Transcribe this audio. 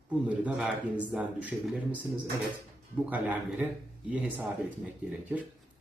Bunları da verginizden düşebilir misiniz? Evet, bu kalemleri iyi hesap etmek gerekir.